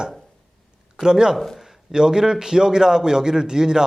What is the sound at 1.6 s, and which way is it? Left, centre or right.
A man's voice, centre.